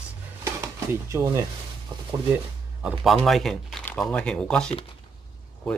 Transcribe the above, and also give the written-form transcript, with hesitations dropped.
で、一応ね、あとこれで、あと番外編。番外編お菓子。これ。